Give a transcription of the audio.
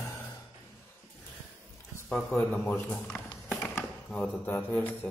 Спокойно можно вот это отверстие.